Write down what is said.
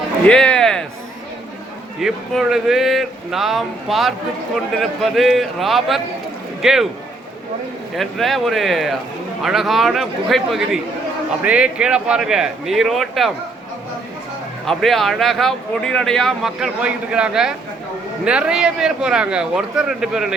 S, இப்பொழுது நாம் பார்த்து கொண்டிருப்பது ராபர்ட் கேவ் என்ற ஒரு அழகான குகைப்பகுதி. அப்படியே கீழே பாருங்க, நீரோட்டம் அப்படியே அழகா பொடிநடையா மக்கள் போய்கிட்டு இருக்கிறாங்க. நிறைய பேர் போறாங்க, ஒருத்தர் ரெண்டு பேர் இல்லை.